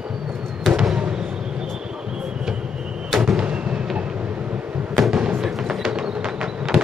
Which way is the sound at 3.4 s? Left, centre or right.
Right.